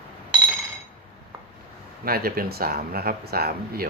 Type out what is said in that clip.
น่าจะเป็น3นะครับ3เอี่ยว